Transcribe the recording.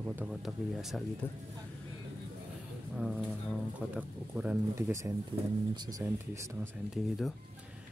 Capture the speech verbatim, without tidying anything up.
Kotak-kotak biasa gitu, uh, kotak ukuran tiga sentian, sesenti, setengah senti gitu.